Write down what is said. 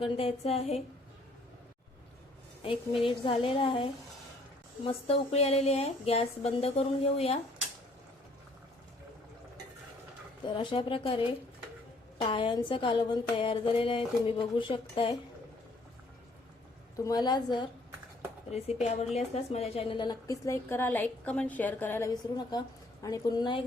द्यायचं आहे. 1 मिनिट झालेला आहे. मस्त उकळी आलेली आहे. गॅस बंद करून घेऊया. तर अशा प्रकारे टाळ्यांचं कालवण तयार झालेलं आहे, तुम्ही बघू शकताय. तुम्हाला जर रेसिपी आवडली असल्यास माझ्या चॅनलला नक्कीच लाईक करा. Like, comment, share करायला विसरू नका आणि पुन्हा एक.